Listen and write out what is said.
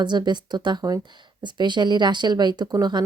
ব্যস্ত থাকইন, স্পেশালি রাসেল ভাই তো কুনুখানো।